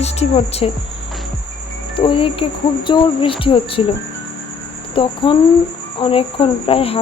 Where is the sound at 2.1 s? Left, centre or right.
Left.